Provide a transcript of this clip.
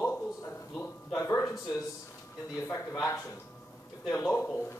Local divergences in the effective action, if they're local,